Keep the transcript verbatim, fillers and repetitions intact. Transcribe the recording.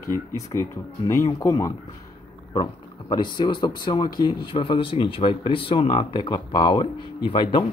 Aqui escrito nenhum comando. Pronto, apareceu essa opção aqui, a gente vai fazer o seguinte, vai pressionar a tecla Power e vai dar um